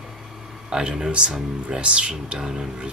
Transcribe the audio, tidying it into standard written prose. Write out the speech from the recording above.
I don't know, some restaurant down on Route.